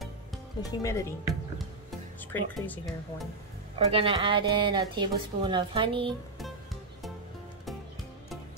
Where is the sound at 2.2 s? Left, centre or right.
Centre.